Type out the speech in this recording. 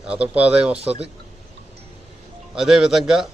అదనపు ఆదాయం వస్తుంది. అదేవిధంగా.